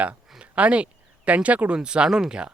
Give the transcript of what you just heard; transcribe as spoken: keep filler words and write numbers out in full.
आणि त्यांच्याकडून जाणून घ्या.